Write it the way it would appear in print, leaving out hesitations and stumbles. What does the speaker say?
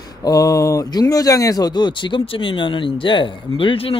육묘장에서도 지금쯤이면은 이제 물 주는